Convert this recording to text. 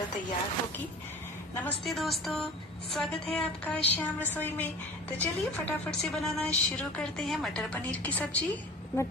तैयार होगी। नमस्ते दोस्तों, स्वागत है आपका श्याम रसोई में। तो चलिए फटाफट से बनाना शुरू करते हैं मटर पनीर की सब्जी।